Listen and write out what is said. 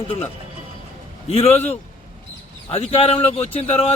ఉంటున్నారు. ఈరోజు అధికారంలోకి వచ్చిన తర్వాత.